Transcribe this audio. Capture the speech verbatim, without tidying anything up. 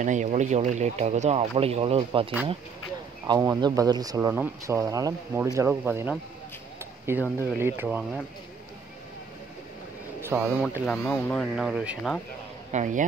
ஏன்னா எவ்வளோக்கு எவ்வளோ லேட் ஆகுதோ அவ்வளோக்கு எவ்வளோ பார்த்தீங்கன்னா அவங்க வந்து பதில் சொல்லணும். ஸோ அதனால் முடிஞ்ச அளவுக்கு பார்த்தீங்கன்னா இது வந்து வெளியிட்டுருவாங்க. ஸோ அது மட்டும் இல்லாமல் இன்னும் என்ன ஒரு விஷயம்னா, ஏன்.